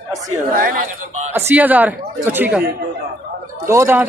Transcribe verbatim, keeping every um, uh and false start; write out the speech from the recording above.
अस्सी हज़ार बच्ची का, दो दांत।